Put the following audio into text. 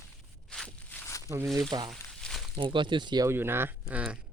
มันมีหรือเปล่า มันก็เสียวๆอยู่นะ